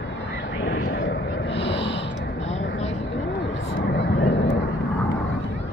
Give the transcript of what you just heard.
Oh my lord.